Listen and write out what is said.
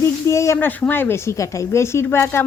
দিক দিয়েই আমরা সময় বেশি কাটাই। বেশিরভাগ।